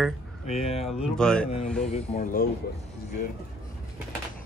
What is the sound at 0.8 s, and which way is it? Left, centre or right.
Speech, centre.